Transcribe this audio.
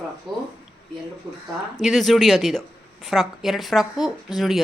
Frock, ಎರಡು ಕುರ್ತಾ. ಇದು ಜುಡಿಯೋದು, ಇದು ಫ್ರಾಕ್, ಎರಡು ಫ್ರಾಕು ಜುಡಿಯೋ.